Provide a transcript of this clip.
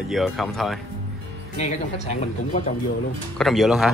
Dừa không thôi. Ngay cả trong khách sạn mình cũng có trồng dừa luôn. Có trồng dừa luôn hả?